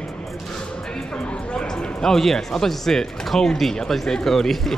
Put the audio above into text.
Are you from Roti? Oh yes, I thought you said Cody. I thought you said Cody.